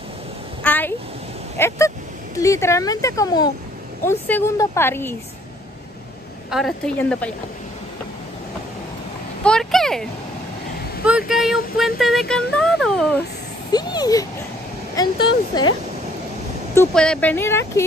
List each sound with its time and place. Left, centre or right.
0.7 s a sound: centre
1.6 s honk: centre
2.3 s speech: centre
6.5 s speech: centre
9.4 s speech: centre
11.1 s speech: centre
13.7 s speech: centre
16.7 s speech: centre